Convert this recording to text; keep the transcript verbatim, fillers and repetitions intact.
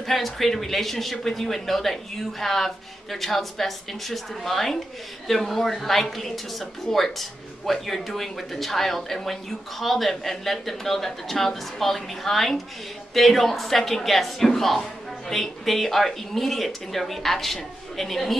Parents create a relationship with you and know that you have their child's best interest in mind, they're more likely to support what you're doing with the child. And when you call them and let them know that the child is falling behind, they don't second guess your call. They, they are immediate in their reaction and immediate.